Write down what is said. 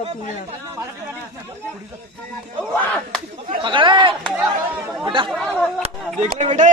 पकड़े बेटा, देख ले बेटा।